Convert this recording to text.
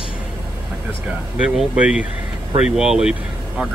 Like this guy. That won't be pre-wallied.